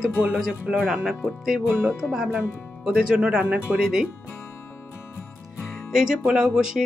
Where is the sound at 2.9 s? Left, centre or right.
Centre.